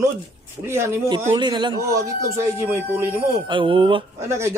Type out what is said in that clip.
Pulihan nimo. Ipuli na lang. Oo, ang itlog sa IG mo ipuli nimo. Ay, oo ba? Ana kay.